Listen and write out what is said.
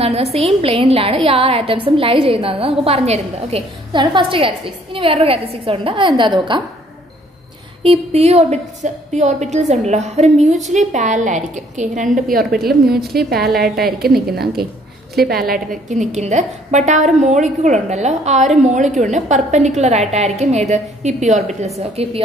Same പ്ലെയിനിലാണ് ഈ ആറ് ആറ്റംസും ലൈ ചെയ്യുന്നതെന്ന് നമുക്ക് പറഞ്ഞു തരുന്നത്. ഓക്കെ, അതാണ് ഫസ്റ്റ് ക്യാരക്ടറിസ്റ്റിക്സ്. ഇനി വേറൊരു ക്യാരക്ടറിസ്റ്റിക്സ് ഉണ്ട്, അതെന്താ നോക്കാം. ഈ പി ഓർബിറ്റൽസ് ഉണ്ടല്ലോ, അവർ മ്യൂച്വലി പാരലായിരിക്കും. ഓക്കെ, രണ്ട് പി ഓർബിറ്റലും മ്യൂച്വലി പാരലായിട്ടായിരിക്കും നിൽക്കുന്നത്. ഓക്കെ, മ്യൂച്വലി പാരലായിട്ടായിരിക്കും നിൽക്കുന്നത്. ബട്ട് ആ ഒരു മോളിക്യൂൾ ഉണ്ടല്ലോ, ആ ഒരു മോളിക്യൂളിന് പെർപെൻഡിക്കുലർ ആയിട്ടായിരിക്കും ഏത് ഈ P orbitals. Okay, P.